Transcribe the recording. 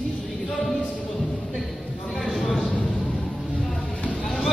Снизу, Игорь, вниз его.